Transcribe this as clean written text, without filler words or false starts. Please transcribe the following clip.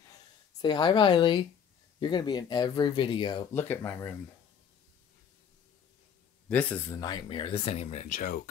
Say hi, Riley. You're going to be in every video. Look at my room. This is the nightmare. This ain't even a joke.